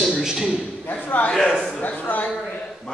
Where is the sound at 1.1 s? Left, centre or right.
Left.